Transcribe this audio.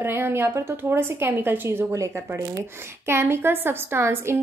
रहे हैं हम यहाँ पर, तो थोड़े से केमिकल चीज़ों को लेकर पढ़ेंगे। Chemical substance in